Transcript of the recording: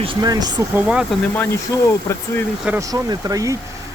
Більш-менш суховато, нема нічого, працює він хорошо, не троїть.